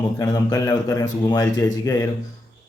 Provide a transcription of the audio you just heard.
മമ്മൂക്കയാണ്. നമുക്കെല്ലാവർക്കും അറിയാം. സുകുമാരി ചേച്ചിക്കായാലും.